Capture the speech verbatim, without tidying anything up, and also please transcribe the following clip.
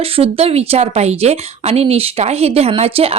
शुद्ध विचार पाहिजे आणि निष्ठा हे ध्यानाचे.